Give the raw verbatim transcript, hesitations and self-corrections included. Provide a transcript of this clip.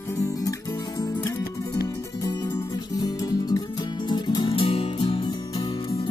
(no speech)